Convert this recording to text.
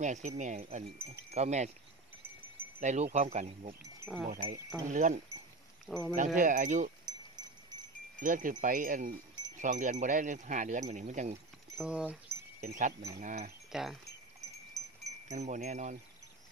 แม่ 10 แม่ อันเก้าแม่ ได้ลูกพร้อมกัน บ่ได้ มันเลื่อน โอ้ มัน ลางเทื่ออายุเลื่อนขึ้นไป อัน 2 เดือนบ่ได้ 5 เดือนบัดนี้มันจัง โอ้ เป็นสัตว์บัดนี้นะ จ้ะ มันบ่แน่นอน